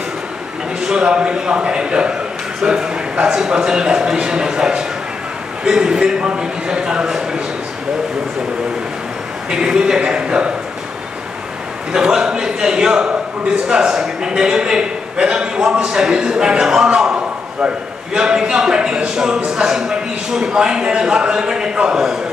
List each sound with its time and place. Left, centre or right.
0.8 s a man's voice: centre
9.5 s a man's voice: centre
11.9 s a man's voice: centre
21.9 s a man's voice: centre